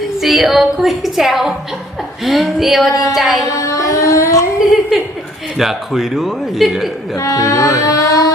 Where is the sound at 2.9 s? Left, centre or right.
Left.